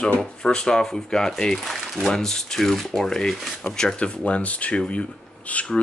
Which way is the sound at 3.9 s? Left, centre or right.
Left.